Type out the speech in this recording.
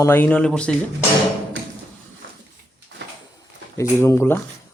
ইউনিয়নে পড়ছে। এই যে রুমগুলা।